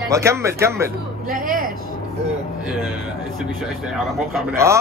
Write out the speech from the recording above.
ما كمل كمل. لا ايش؟ اسم شيء على موقع من.